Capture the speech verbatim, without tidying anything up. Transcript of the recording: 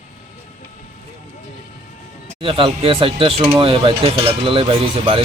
যে কালকে চারটার সময় বাড়িতে খেলাধুলা বাইরে হয়েছে বাড়ির।